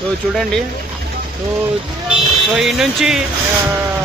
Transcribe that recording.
So చూడండి, so ఈ నుంచి.